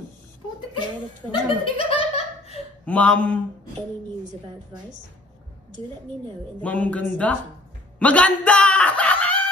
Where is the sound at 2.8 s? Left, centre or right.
Centre.